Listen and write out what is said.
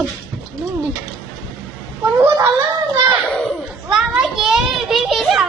มันพูดทะลึ่งอะ ว่าเมื่อกี้พี่พีถาม